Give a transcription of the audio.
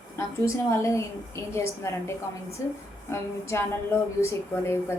నాకు చూసిన వాళ్ళే ఏం చేస్తున్నారంటే కామెంట్స్, ఛానల్లో వ్యూస్ ఎక్కువ లేవు కదా.